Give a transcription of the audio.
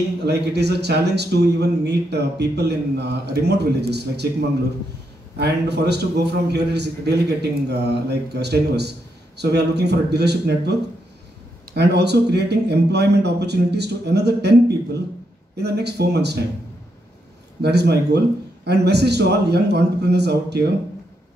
Like it is a challenge to even meet people in remote villages like Chikmagalur, and for us to go from here is really getting strenuous. So we are looking for a dealership network and also creating employment opportunities to another 10 people in the next 4 months' time. That is my goal. And message to all young entrepreneurs out here.